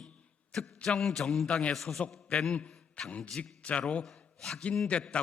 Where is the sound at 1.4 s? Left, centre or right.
Centre.